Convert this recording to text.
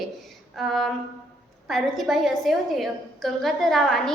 पार्वतीबाई असे होते. गंगाधरराव आणि.